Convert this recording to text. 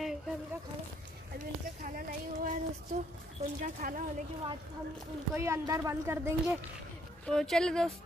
उनका खाना, अभी उनका खाना नहीं हुआ है दोस्तों। उनका खाना होने के बाद हम उनको ही अंदर बंद कर देंगे। तो चलो दोस्तों।